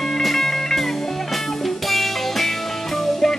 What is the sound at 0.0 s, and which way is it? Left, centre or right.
Music, centre.